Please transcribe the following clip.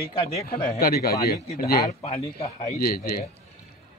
तरीका देख रहे हैं तरीका, पानी की धार, पानी का हाइट है।